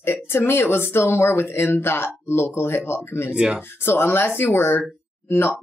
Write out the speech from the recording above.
To me, it was still more within that local hip hop community. Yeah. So unless you were not